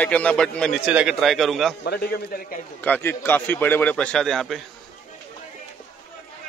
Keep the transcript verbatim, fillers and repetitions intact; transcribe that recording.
करना, बट मैं नीचे जाके ट्राई करूंगा। काफी काफी बड़े बड़े प्रसाद है यहाँ पे।